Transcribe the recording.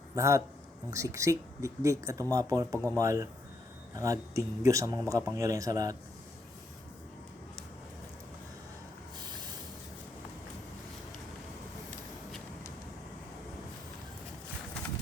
Lahat ng siksik, dikdik at umapaw ng pagmamahal ng ating Diyos ang mga makapangyarihan sa lahat.